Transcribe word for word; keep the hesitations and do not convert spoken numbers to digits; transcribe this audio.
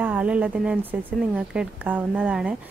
ആളുള്ളതിനനുസരിച്ച് നിങ്ങൾക്ക് എടുക്കാവുന്നതാണ്.